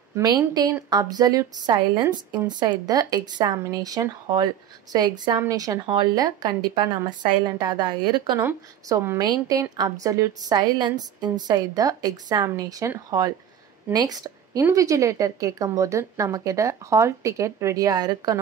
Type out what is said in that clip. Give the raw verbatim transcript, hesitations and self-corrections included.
Maintain absolute silence inside the examination hall. So examination ஹாலில் கண்டிப்பாக நம்ம சைலண்ட்டாக தான் இருக்கணும். So maintain absolute silence inside the examination hall. Next, invigilator கேட்கும்போது நம்மக்கிட்ட ஹால் டிக்கெட் ரெடியாக இருக்கணும்.